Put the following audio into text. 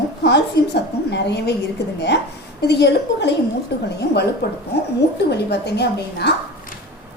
Calcium சத்தும் நிறையவே இருக்குதுங்க. இது எலும்புகளையும் மூட்டுகளையும் வலுப்படுத்தும். மூட்டு வலி பார்த்தீங்க அப்படின்னா.